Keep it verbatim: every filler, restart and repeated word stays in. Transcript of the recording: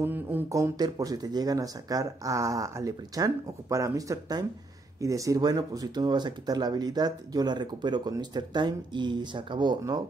Un, un counter por si te llegan a sacar a, a Leprechaun, ocupar a mister Time y decir, bueno, pues si tú me vas a quitar la habilidad, yo la recupero con mister Time y se acabó, ¿no?